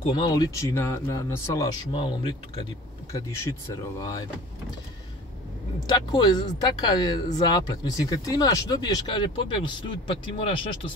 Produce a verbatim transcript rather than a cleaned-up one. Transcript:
Malo liči na, na, na salaš u malom ritu kad i, kad i šicer, ovaj. Tako je, takav je zaplet. Mislim, kad ti imaš, dobiješ, kaže, pobjegli su ljudi, pa ti moraš nešto.